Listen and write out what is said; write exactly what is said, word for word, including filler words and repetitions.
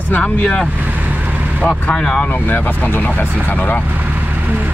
Haben wir, oh, keine Ahnung, ne, was man so noch essen kann, oder?